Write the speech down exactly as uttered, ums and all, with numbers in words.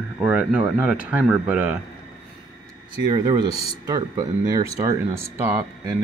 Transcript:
Or a, no, not a timer, but a, see there, there was a start button there, start and a stop, and